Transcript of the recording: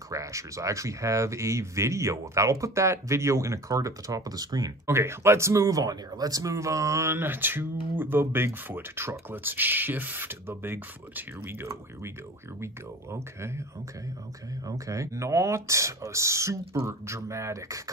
Crashers. I actually have a video of that. I'll put that video in a card at the top of the screen. Okay, let's move on here. Let's move on to the Bigfoot truck. Let's shift the Bigfoot. Here we go, here we go, here we go. Okay, okay, okay, okay. Not a super dramatic